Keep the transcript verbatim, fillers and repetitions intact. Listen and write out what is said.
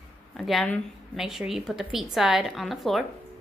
Again, make sure you put the feet side on the floor.